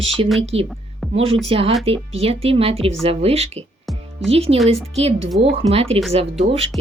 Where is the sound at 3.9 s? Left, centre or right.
Centre.